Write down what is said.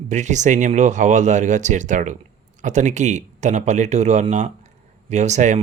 British సైన్యంలో హవాల్దారుగా చేరతాడు. అతనికి తన పల్లెటూరు అన్న, వ్యవసాయం.